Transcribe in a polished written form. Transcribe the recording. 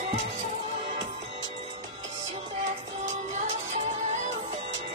'Cause you back on my health.